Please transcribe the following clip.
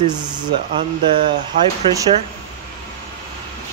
Is on the high pressure.